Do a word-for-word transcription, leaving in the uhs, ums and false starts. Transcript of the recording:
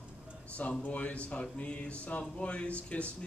Some boys hug me, some boys kiss me.